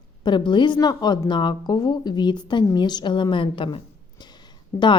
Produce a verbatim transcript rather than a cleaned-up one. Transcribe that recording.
Приблизно однакову відстань між елементами. Далі.